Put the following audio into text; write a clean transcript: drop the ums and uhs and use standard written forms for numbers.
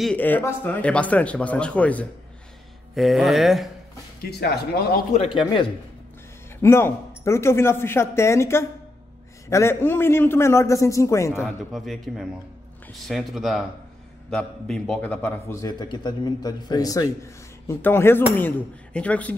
É bastante, né? É bastante coisa. É. O que você acha? A altura aqui é a mesma? Não. Pelo que eu vi na ficha técnica, ela é 1 milímetro menor que da 150. Ah, deu pra ver aqui mesmo, ó. O centro da bimboca da parafuseta aqui tá diferente. É isso aí. Então, resumindo, a gente vai conseguir